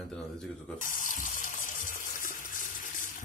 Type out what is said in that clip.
Κάνετε να δείτε και το.